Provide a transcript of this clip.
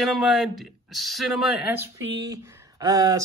Cinema SP.